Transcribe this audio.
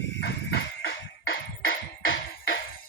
(no speech)